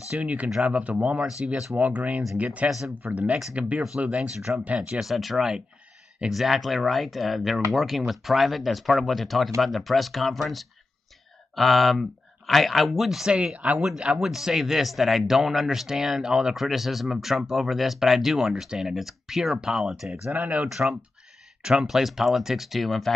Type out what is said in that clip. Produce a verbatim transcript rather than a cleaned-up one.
Soon you can drive up to Walmart, C V S, Walgreens, and get tested for the Mexican beer flu thanks to Trump Pence. Yes, that's right. Exactly right. Uh, they're working with private. That's part of what they talked about in the press conference. Um, I, I would say I would I would say this, that I don't understand all the criticism of Trump over this, but I do understand it. It's pure politics. And I know Trump, Trump plays politics too. In fact,